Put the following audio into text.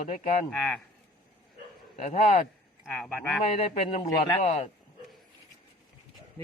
ด้วยกัน แต่ถ้า บัตรมา ไม่ได้เป็นตำรวจก็